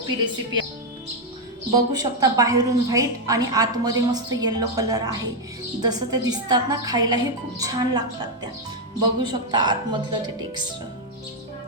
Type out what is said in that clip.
Recipe. बघू शकता, बाहेरून व्हाईट आणि आतमध्ये मस्त येल्लो कलर आहे. जसं ते दिसतात ना, खायलाही खूप छान लागतात त्या. बघू शकता आतमधलं ते टेक्स्चर.